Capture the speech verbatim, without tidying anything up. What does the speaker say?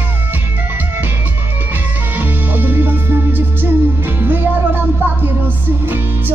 Podrywał z nami dziewczyny, wyjarł nam papierosy.